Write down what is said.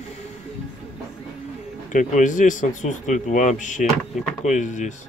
Какой здесь отсутствует вообще и какой здесь.